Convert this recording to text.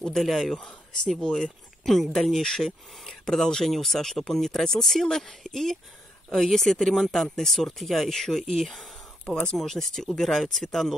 Удаляю с него дальнейшее продолжение уса, чтобы он не тратил силы. И если это ремонтантный сорт, я еще и по возможности убираю цветонос.